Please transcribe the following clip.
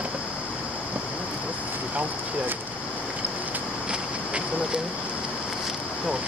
死高起来，在那边，那我。